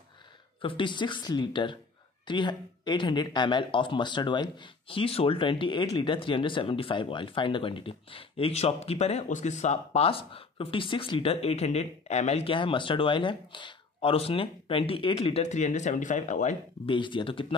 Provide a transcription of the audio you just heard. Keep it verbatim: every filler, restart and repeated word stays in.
fifty six litre three eight hundred M L of mustard oil. He sold twenty eight litre three hundred seventy five oil. Find the quantity. एक shopkeeper है, उसके पास fifty six litre eight hundred M L क्या है, mustard oil है, और उसने twenty eight litre three hundred seventy five oil बेच दिया, तो कितना।